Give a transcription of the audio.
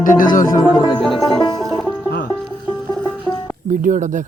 হেঁটে যাওয়া শুরু করবো। ভিডিওটা দেখ।